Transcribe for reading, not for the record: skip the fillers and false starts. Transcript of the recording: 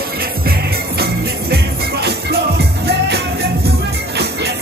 Let's dance, let's dance across the floor. Yeah, let's do it. Let's